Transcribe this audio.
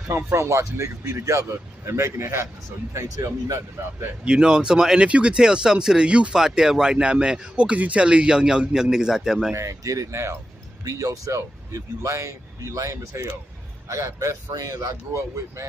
Come from watching niggas be together and making it happen. So you can't tell me nothing about that. You know what I'm talking about? And if you could tell something to the youth out there right now, man, what could you tell these young niggas out there, man? Man, get it now. Be yourself. If you lame, be lame as hell. I got best friends I grew up with, man.